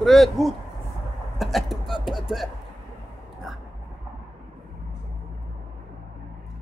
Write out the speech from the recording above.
Привет, good.